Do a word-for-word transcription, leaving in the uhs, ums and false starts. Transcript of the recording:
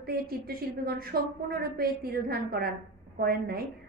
চিত্রশিল্পীগণ সম্পূর্ণরূপে তিরোধান করান করেন নাই।